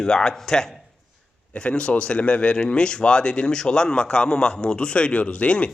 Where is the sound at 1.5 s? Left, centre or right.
Left.